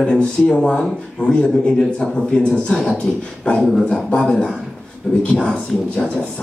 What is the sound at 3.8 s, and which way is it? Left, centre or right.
Speech, centre.